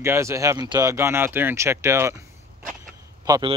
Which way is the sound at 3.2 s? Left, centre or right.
Centre.